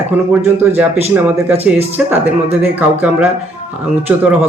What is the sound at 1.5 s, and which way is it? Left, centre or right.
Speech, right.